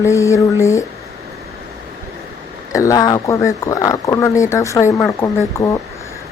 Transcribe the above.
ಈರುಳ್ಳಿ ಎಲ್ಲ ಹಾಕೋಬೇಕು. ಹಾಕ್ಕೊಂಡು ನೀಟಾಗಿ ಫ್ರೈ ಮಾಡ್ಕೊಬೇಕು.